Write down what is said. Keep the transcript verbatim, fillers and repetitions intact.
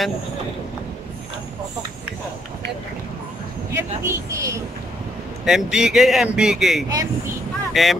M B K. M D K, M B K. M B. M.